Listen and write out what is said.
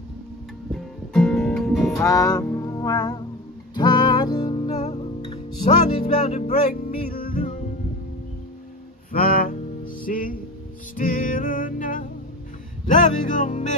If I'm wound tight enough, something's bound to break me loose. If I sit still enough, love is gonna make.